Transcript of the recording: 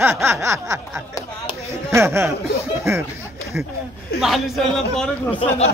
ମାଲିସ ହେଲା ପରେ।